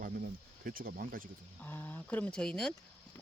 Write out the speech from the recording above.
하면은 배추가 망가지거든요. 아, 그러면 저희는